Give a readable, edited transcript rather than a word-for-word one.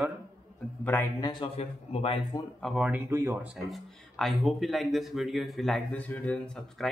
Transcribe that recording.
Brightness of your mobile phone according to yourself. I hope you like this video. If you like this video, then subscribe.